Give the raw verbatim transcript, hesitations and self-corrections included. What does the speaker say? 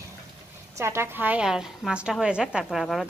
চাটা খাই আর মাছটা হয়ে যাক, তারপর আবারও।